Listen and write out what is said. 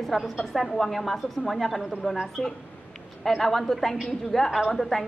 100% uang yang masuk semuanya akan untuk donasi. And I want to thank you juga, I want to thank